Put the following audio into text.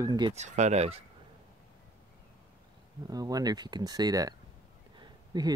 We can get some photos. I wonder if you can see that.